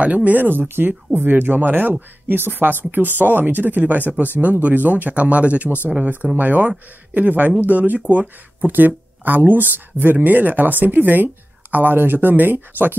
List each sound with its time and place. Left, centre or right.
0.0 s speech: right